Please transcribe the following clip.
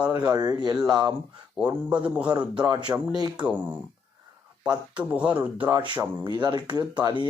எல்லாம் 9 முக ருத்ராட்சம் நீக்கும். 10 முக ருத்ராட்சம். இதற்கு தனியே.